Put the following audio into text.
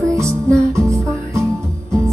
Not fine.